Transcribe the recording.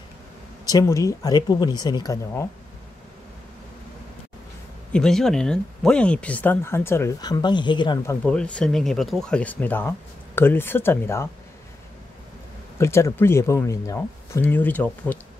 재물이 아랫부분이 있으니까요. 이번 시간에는 모양이 비슷한 한자를 한방에 해결하는 방법을 설명해 보도록 하겠습니다. 글서자입니다. 글자를 분리해 보면요. 분율이죠.